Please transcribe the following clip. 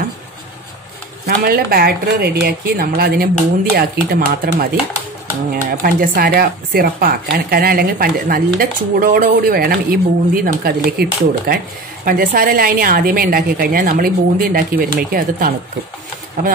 നമ്മളുടെ ബാറ്റർ റെഡിയാക്കി നമ്മളതിനെ ബൂന്തിയാക്കിയിട്ട് മാത്രം മതി പഞ്ചസാര സിറപ്പാക്കാൻ. കാരണം അല്ലെങ്കിൽ നല്ല ചൂടോടുകൂടി വേണം ഈ ബൂന്തി നമുക്കതിലേക്ക് ഇട്ട് കൊടുക്കാൻ. പഞ്ചസാര ലൈനി ആദ്യമേ ഉണ്ടാക്കി കഴിഞ്ഞാൽ നമ്മൾ ഈ ബൂന്തി ഉണ്ടാക്കി വരുമ്പോഴേക്കും അത് തണുക്കും. അപ്പോൾ